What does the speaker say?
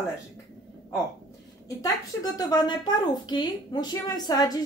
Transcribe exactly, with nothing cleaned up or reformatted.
Talerzyk. O! I tak przygotowane parówki musimy wsadzić.